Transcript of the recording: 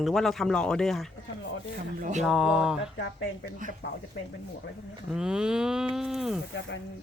หรือว่าเราทำรอออเดอร์คะ ทำรออเดอร์ รอ จะแปลงเป็นกระเป๋าจะแปลงเป็นหมวกอะไรพวกนี้ค่ะ อืม จะเป็น